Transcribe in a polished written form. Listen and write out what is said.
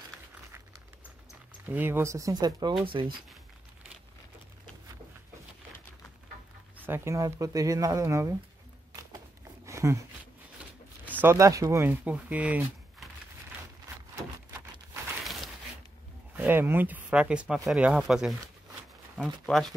E vou ser sincero pra vocês, isso aqui não vai proteger nada não, viu? Só da chuva mesmo, porque é muito fraco esse material, rapaziada. É um plástico.